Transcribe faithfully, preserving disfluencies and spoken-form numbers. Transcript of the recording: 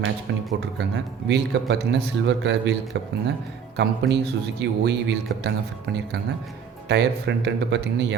Match பண்ணி போட்டிருக்காங்க. Wheel cup பார்த்தீங்கன்னா silver colour wheel கப்புங்க. Company Suzuki O E wheel cup தாங்க ஃபிட் பண்ணியிருக்காங்க. டயர் ஃப்ரண்ட் ரெண்டு பார்த்தீங்கன்னா.